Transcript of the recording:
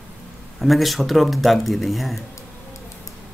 আমি আগে 17 অবধি দাগ দিয়ে দিই, হ্যাঁ।